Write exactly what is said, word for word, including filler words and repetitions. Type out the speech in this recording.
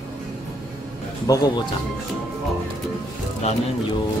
먹어보자. 나는 요.